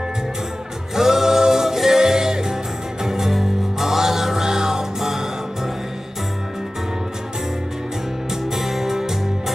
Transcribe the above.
Cocaine all around my brain.